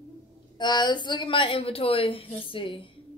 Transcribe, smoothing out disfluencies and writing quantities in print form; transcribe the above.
Let's look at my inventory. Let's see.